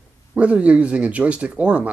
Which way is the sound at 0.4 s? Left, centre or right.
Right.